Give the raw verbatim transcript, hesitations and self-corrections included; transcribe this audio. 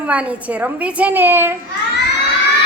રમવાની છે. રમવી છે ને?